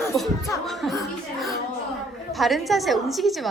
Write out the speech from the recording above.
바른 자세 움직이지 마.